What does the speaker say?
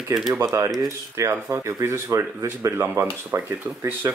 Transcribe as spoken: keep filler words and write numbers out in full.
Και δύο μπαταρίες τρία Α, οι οποίες δεν συμπεριλαμβάνονται στο πακέτο. Επίσης.